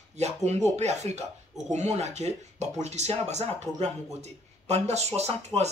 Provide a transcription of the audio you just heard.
Ya Congo mpe Afrika, okomona ke bapoliticien na baza na programme moko te pendant 63.